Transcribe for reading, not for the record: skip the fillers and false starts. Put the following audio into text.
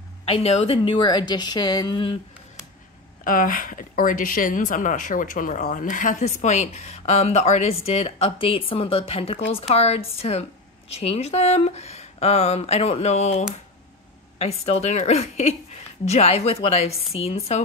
I know the newer edition, or editions, I'm not sure which one we're on at this point. The artist did update some of the Pentacles cards to change them. I don't know. I still didn't really jive with what I've seen so